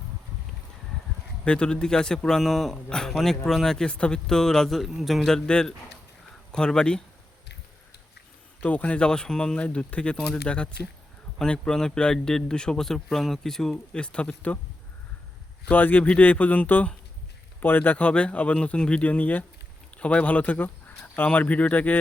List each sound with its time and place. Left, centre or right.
1.5 s speech: centre
8.6 s speech: centre
15.7 s speech: left